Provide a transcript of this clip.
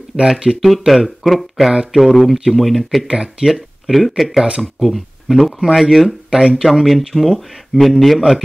ដែលជាទូទៅគ្រប់ការចូលរួមជាមួយនឹងកិច្ចការជាតិឬកិច្ចការសង្គម។ មនុស្សខ្មែរយើងតែងចង់មានឈ្មោះមាននាមឲ្យ។